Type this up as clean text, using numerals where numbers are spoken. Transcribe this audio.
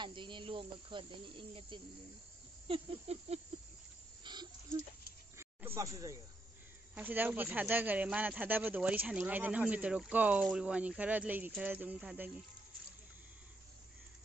ꯍꯥꯟꯗꯣꯏꯅꯦ, ꯂꯣꯡꯒ ꯈꯣꯟꯗꯣꯏꯅꯦ, ꯏꯟꯒ ꯆꯤꯟꯗꯣꯏꯅꯦ꯫ ꯑꯁꯤꯗ ꯍꯧꯖꯤꯛ ꯊꯥꯗꯈꯔꯦ꯫ ꯃꯥꯅ ꯊꯥꯗꯕꯗꯣ ꯋꯥꯔꯤ ꯁꯥꯟꯅꯉꯥꯏꯗ ꯅꯝꯒꯦ ꯇꯧꯔ ꯀꯥꯎꯔꯤ ꯋꯥꯅꯤ꯫ ꯈꯔ ꯂꯩꯔꯤ, ꯈꯔ ꯑꯗꯨꯝ ꯊꯥꯗꯒꯦ꯫